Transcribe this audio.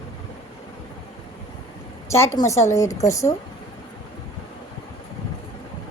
ચાટ મસાલો એડ કરશું.